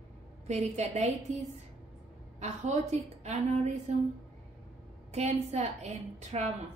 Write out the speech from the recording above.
pericarditis, aortic aneurysm, cancer, and trauma.